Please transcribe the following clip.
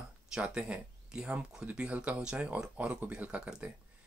चाहते हैं कि हम खुद भी हल्का हो जाएं और औरों को भी हल्का कर दें।